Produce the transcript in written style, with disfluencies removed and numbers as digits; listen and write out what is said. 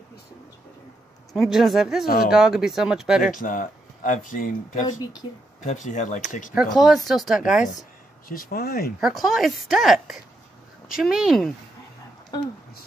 It'd be so much better. Joseph, if this was a dog, it'd be so much better. It's not. I've seen Pepsi. That would be cute. Pepsi had like 60. Her claw is still stuck, guys. She's fine. Her claw is stuck. What you mean? Oh.